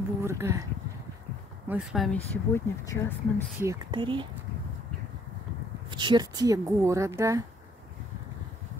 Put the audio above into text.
Бурга. Мы с вами сегодня в частном секторе, в черте города.